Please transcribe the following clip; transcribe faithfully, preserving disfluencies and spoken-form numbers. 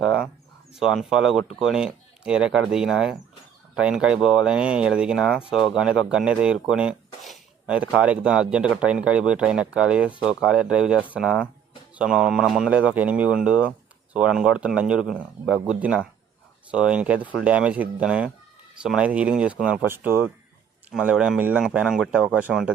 So unfollow కొట్టుకొని ఏరే కాడ దిగిన, ట్రైన్ కాడికి పోవాలని ఇక్కడ దిగిన. సో గన్ అయితే ఒక గన్ అయితే ఎదుర్కొని అయితే కారు ఎక్కుదాం, అర్జెంటుగా ట్రైన్ కాడికి పోయి ట్రైన్ ఎక్కాలి. సో కార్ అయితే డ్రైవ్ చేస్తున్నా. సో మన ముందరైతే ఒక ఎనిమిది ఉండు. సో వాడిని కొడుతున్నా, లంజుడు గుద్దిన. So ఈయనకైతే full damage ఇద్దని. సో మనమైతే హీలింగ్ చేసుకుందాం ఫస్ట్, మళ్ళీ ఎవడైనా మెల్లంగా పైన కొట్టే అవకాశం ఉంటుంది.